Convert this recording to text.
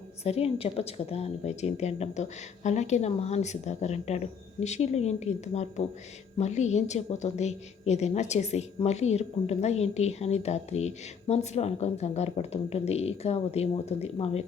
సరే అని చెప్పొచ్చు కదా అని వైజయంతి అనడంతో అలాగేనమ్మా అని సుధాకర్ అంటాడు. నిషిలో ఏంటి ఇంత మార్పు, మళ్ళీ ఏం చేయబోతుంది, ఏదైనా చేసి మళ్ళీ ఇరుక్కుంటుందా ఏంటి అని దాత్రి మనసులో అనుకొని కంగారు పడుతూ ఉంటుంది. ఇక ఉదయం అవుతుంది. మావయ్య.